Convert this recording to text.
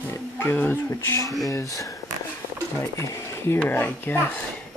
It goes, which is right here, I guess.